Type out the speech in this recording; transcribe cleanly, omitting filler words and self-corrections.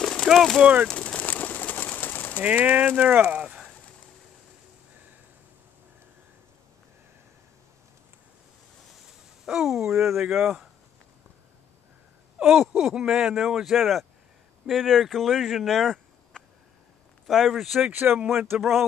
Go for it. And they're off. Oh, there they go. Oh, man, they almost had a mid-air collision there. 5 or 6 of them went the wrong